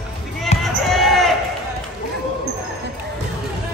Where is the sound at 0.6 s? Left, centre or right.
Centre.